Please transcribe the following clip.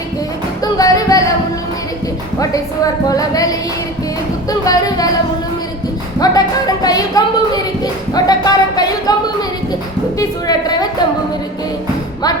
இருக்கு, குத்துங்கரு வேலை முள்ளும் இருக்கு. கோட்டை சுவர் போல வேலி இருக்கு, குத்துங்கரு வேலை முள்ளும் இருக்கு. தோட்டக்காரன் கையில் கம்பும் இருக்கு, தோட்டக்காரன் கையில் கம்பும் இருக்கு. குத்தி சுழற்ற தெம்பும் இருக்கு. மாட்டு.